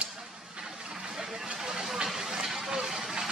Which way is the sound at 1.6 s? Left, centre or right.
Centre.